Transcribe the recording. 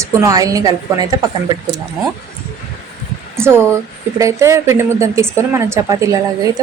Spoon ఆయిల్ని కలుపుకొని అయితే పక్కన పెట్టుకుందాము. సో ఇప్పుడైతే పిండి ముద్దను తీసుకొని మనం చపాతీలలాగా అయితే.